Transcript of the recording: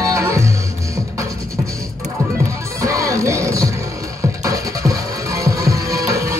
Savage.